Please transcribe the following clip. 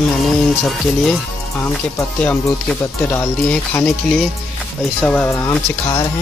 मैंने इन सब के लिए आम के पत्ते, अमरूद के पत्ते डाल दिए हैं खाने के लिए और ये सब आराम से खा रहे हैं।